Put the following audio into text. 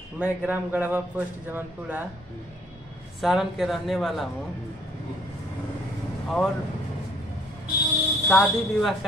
मैं ग्राम गढ़वा पोस्ट जमनपुरा सारण के रहने वाला हूँ और शादी विवाह।